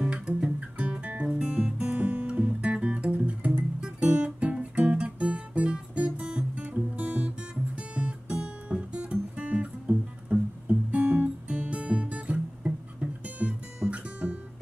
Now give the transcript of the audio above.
(no speech)